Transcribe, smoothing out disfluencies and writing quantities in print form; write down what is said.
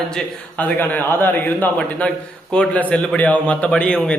அதுக்கான ஆதாரம் இருந்தால் மட்டும்தான் கோர்ட்டில் செல்லுபடி ஆகும். மற்றபடி இவங்க.